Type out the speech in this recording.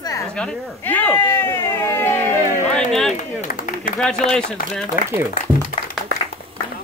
Who's got it? You! All right, Matt. Congratulations, man. Thank you.